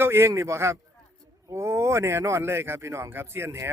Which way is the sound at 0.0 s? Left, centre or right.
Right.